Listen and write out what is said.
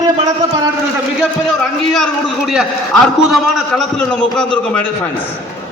பலத்தை பாராட்டுற மிகப்பெரிய ஒரு அங்கீகாரம் கொடுக்கக்கூடிய அற்புதமான களத்தில் நம்ம உட்கார்ந்துருக்கோம் my dear friends.